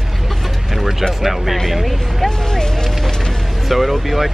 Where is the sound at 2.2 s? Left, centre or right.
Left.